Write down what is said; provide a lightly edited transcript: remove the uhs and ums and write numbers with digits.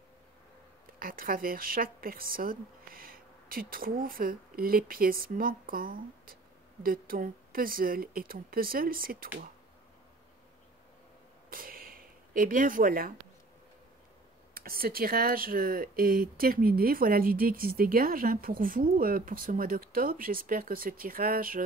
À travers chaque personne, tu trouves les pièces manquantes de ton puzzle. Et ton puzzle, c'est toi. Et bien voilà, ce tirage est terminé. Voilà l'idée qui se dégage, hein, pour vous, pour ce mois d'octobre. J'espère que ce tirage